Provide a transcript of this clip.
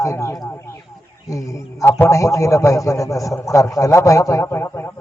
केली की आपणही केलं पाहिजे, त्यांचा सत्कार केला पाहिजे.